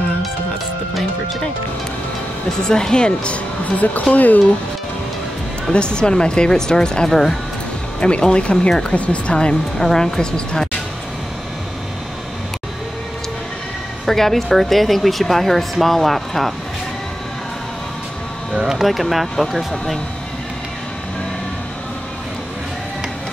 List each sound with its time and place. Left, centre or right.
2.6 s speech: centre
3.7 s speech: left
5.7 s speech: left
7.1 s speech: centre
8.0 s speech: left
9.3 s speech: left
9.8 s speech: centre
14.0 s speech: centre
18.5 s speech: centre
18.8 s speech: centre